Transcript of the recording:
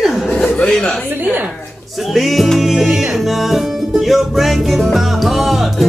Selena. Selena. Selena, you're breaking my heart.